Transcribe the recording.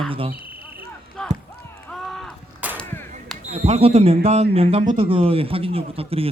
합니다. 8코트 명단부터 그 확인 좀 부탁드리겠습니다.